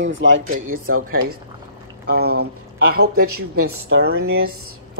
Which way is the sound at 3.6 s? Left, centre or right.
Right.